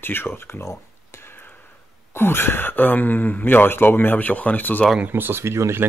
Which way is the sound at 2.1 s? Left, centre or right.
Left.